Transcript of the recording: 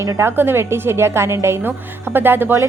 കേട്ടോ. അതൊക്കെ ഒന്ന് വെട്ടി ശരിയാക്കാനുണ്ടായിരുന്നു. അപ്പോൾ അതുപോലെ.